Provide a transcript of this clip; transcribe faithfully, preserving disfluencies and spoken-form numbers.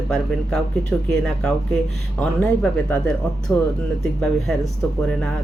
পারবেন, কাউকে ঠকিয়ে না, কাউকে অন্যায়ভাবে তাদের অর্থনৈতিকভাবে হেনস্থ করে না।